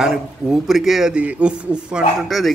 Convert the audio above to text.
దాని ఊపిరికే అది ఉఫ్ ఉఫ్ అంటుంటే అది.